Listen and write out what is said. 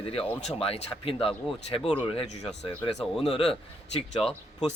들이 엄청 많이 잡힌다고 제보를 해주셨어요. 그래서 오늘은 직접.